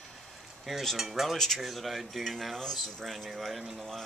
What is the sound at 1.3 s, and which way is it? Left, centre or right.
Cutlery, centre.